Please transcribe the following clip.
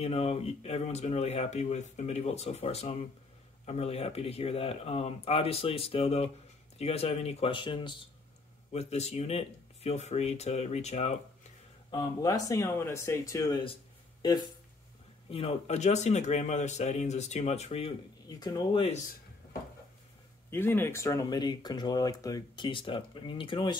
You know, everyone's been really happy with the MidiVolt so far, so I'm really happy to hear that. Obviously, still though, if you guys have any questions with this unit, feel free to reach out. Last thing I want to say too is, if, you know, adjusting the grandmother settings is too much for you, you can always, using an external MIDI controller like the KeyStep, I mean, you can always